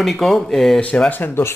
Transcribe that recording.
Se basa en dos